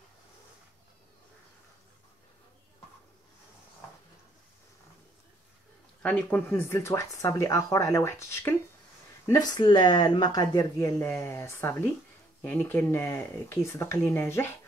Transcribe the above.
راني كنت نزلت واحد الصابلي آخر على واحد الشكل نفس المقادير ديال الصابلي، يعني كان كيصدق لي ناجح.